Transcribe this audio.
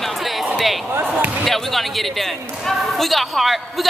Today is the day that we're gonna get it done. We got heart. We got.